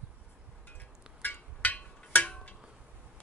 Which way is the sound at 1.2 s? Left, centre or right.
Left.